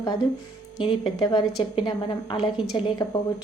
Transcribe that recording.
కాదు. ఇది పెద్దవారు చెప్పినా మనం ఆలకించలేకపోవచ్చు.